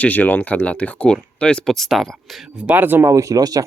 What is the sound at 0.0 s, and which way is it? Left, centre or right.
Speech, left.